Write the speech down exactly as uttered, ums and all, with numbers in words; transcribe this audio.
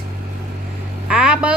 Aber.